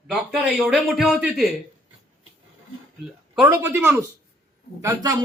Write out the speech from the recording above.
Doctor आहे, एवढे मोठे होते ते, करोडपती माणूस. त्यांचा.